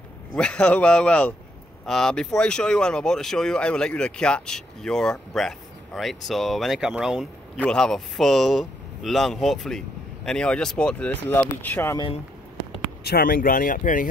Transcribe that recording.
Well, well, well. Before I show you what I'm about to show you, I would like you to catch your breath. All right, so when I come around, you will have a full lung, hopefully. Anyhow, I just spoke to this lovely, charming, charming granny up here, and